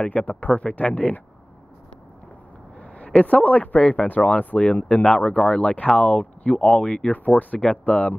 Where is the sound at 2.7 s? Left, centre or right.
Left.